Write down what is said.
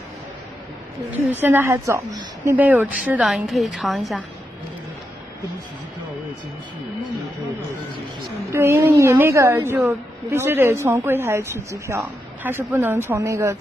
就是现在还早，那边有吃的，你可以尝一下。不能取机票，我也进不去，所以他也没有进去。对，因为你那个就必须得从柜台取机票，它是不能从那个。